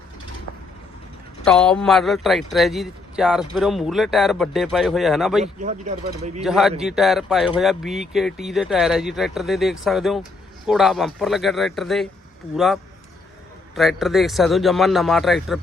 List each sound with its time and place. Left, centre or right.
1.5 s speech: centre
5.4 s speech: right
6.4 s speech: centre